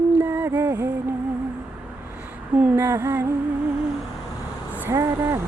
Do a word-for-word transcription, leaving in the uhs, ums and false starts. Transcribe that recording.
날에는 나는 사랑.